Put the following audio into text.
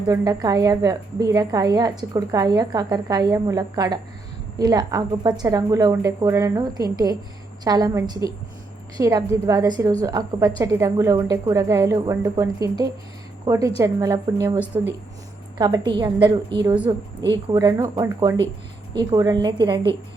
దొండకాయ, బీరకాయ, చిక్కుడుకాయ, కాకరకాయ, ములక్కాడ ఇలా ఆకుపచ్చ రంగులో ఉండే కూరలను తింటే చాలా మంచిది. క్షీరాబ్ది ద్వాదశి రోజు ఆకుపచ్చటి రంగులో ఉండే కూరగాయలు వండుకొని తింటే కోటి జన్మల పుణ్యం వస్తుంది. కాబట్టి అందరూ ఈరోజు ఈ కూరను వండుకోండి, ఈ కూరలనే తినండి.